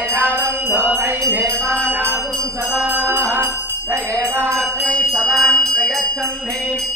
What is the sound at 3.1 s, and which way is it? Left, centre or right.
Music, right.